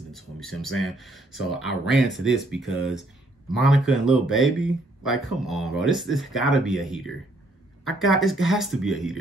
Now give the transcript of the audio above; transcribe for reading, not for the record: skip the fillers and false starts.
To him, you see what I'm saying? So I ran to this because Monica and Lil Baby, like, come on, bro. This gotta be a heater. It has to be a heater.